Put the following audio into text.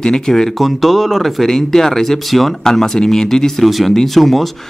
Tiene que ver con todo lo referente a recepción, almacenamiento y distribución de insumos,